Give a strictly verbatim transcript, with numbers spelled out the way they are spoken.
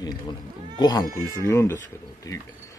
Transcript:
ご飯食いすぎるんですけどっていう。